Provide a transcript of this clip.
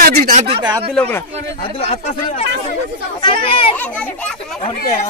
হাত দিস না, হাত দিলে না, হাত দিলে, হাত।